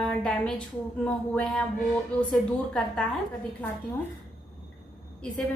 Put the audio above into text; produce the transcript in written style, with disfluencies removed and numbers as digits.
Damage हुए हैं वो उसे दूर करता है। तो दिखलाती हूँ, इसे भी।